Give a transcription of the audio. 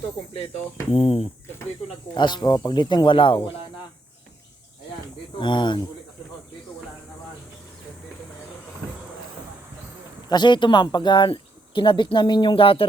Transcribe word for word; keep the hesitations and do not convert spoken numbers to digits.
Ito kompleto. Mm. Tapos dito nagkulang. Tapos, oh, pag dito wala oh. Wala na. Ayan, dito. Ayan. Ulit kasunod. Dito wala na naman. Tapos dito meron. Tapos dito wala na naman. Kasi ito ma'am, pag ah, kinabit namin yung gutter.